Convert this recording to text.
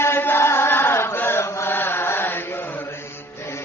தாபமாயுரை.